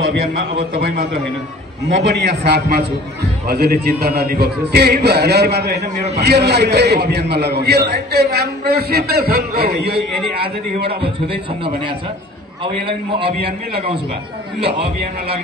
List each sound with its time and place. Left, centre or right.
0.0 s a man's voice: right
1.9 s a man's voice: right
10.3 s a man's voice: right
12.8 s a man's voice: right
14.6 s a man's voice: right